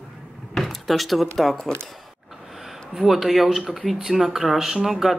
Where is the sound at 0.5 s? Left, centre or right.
Centre.